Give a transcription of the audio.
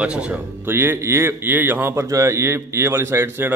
अच्छा, तो ये यहाँ पर जो है ये वाली साइड से।